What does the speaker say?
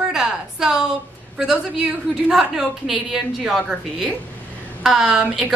So for those of you who do not know Canadian geography, it